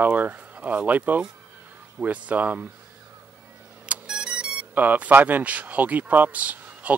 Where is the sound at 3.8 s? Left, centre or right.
Centre.